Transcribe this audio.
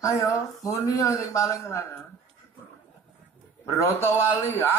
Ayo, muni yang sing paling keren. Brotowali.